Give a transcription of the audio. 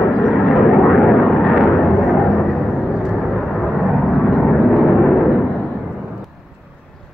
(no speech)